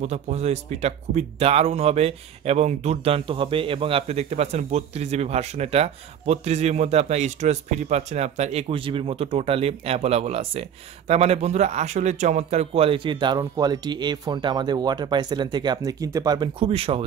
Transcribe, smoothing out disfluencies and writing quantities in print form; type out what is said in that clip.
Processor স্পিডটা খুবই দারুণ হবে এবং দুর্দান্ত হবে। এবং আপনি দেখতে পাচ্ছেন 32 জিবি ভার্সন, এটা 32 জিবির মধ্যে আপনার স্টোরেজ ফ্রি পাচ্ছেন, আপনার 21 জিবির মতো টোটালি অ্যাভেলেবল আছে। তার মানে বন্ধুরা আসলে চমৎকার কোয়ালিটি, দারুণ কোয়ালিটি এই ফোনটা আমাদের water price channel থেকে আপনি কিনতে পারবেন খুবই সহজ।